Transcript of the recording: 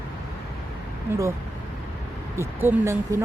มึงดู อีกกลุ่มหนึ่งพี่น้อง